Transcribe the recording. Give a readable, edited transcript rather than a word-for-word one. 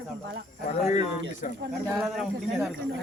பறவைகள் விரும்பி சாப்பிடும்.